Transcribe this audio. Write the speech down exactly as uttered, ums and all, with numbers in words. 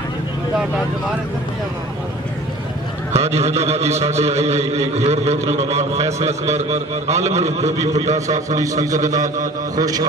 हाँ जी, जिंदाबाद जी। साडे आए एक होर मोहतरम मेहमान फैसल अकबर आलम गोबी भुट्टा साहब पूरी संगत नाल खुश।